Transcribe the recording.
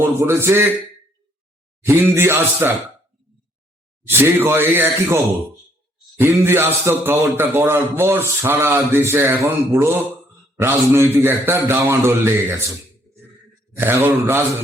করেছে হিন্দি আজতাক, এই একই খবর, হিন্দি আজতক খবরটা করার পর সারা দেশে এখন পুরো রাজনৈতিক একটা ডামাডোল লেগে গেছে। এখন।